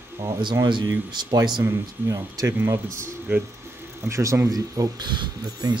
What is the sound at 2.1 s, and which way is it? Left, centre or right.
Speech, right.